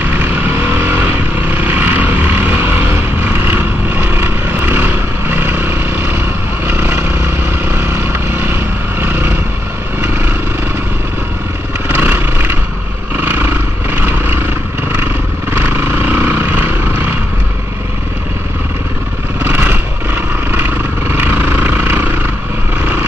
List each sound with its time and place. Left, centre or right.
0.2 s vehicle: right
4.1 s vehicle: right
6.7 s motorcycle: right
7.7 s vehicle: right
11.9 s motorcycle: right
16.1 s vehicle: right
21.2 s vehicle: right